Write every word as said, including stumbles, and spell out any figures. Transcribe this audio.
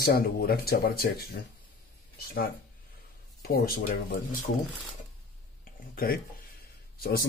Sandalwood, I can tell by the texture. It's not porous or whatever, but it's cool. Okay. So it's